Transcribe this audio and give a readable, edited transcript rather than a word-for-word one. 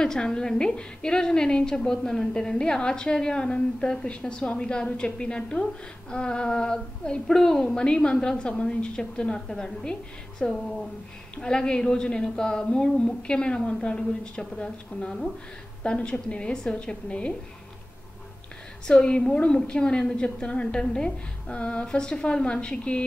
Channel అండి. ఈరోజు నేనేం చెప్పబోతున్నాను అంటేనండి, ఆచార్య అనంత కృష్ణస్వామి గారు చెప్పినట్టు ఇప్పుడు మనీ మంత్రాలకు సంబంధించి చెప్తున్నారు కదండి. సో అలాగే ఈరోజు నేను ఒక 3 ముఖ్యమైన మంత్రాల గురించి చెప్పదలుచుకున్నాను. తను చెప్పినవి, సో చెప్పినవి. సో ఈ 3 ముఖ్యమని ఎందుకు చెప్తున్నాను అంటే, first of all మనిషికి